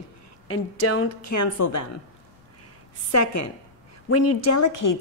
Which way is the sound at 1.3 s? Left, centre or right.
Left.